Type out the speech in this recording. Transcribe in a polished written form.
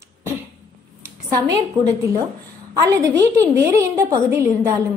சமையற் கூடத்திலோ அல்லது வீட்டின் வேறு எந்த பகுதியில் இருந்தாலும்.